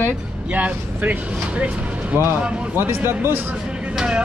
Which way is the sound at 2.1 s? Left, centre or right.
Right.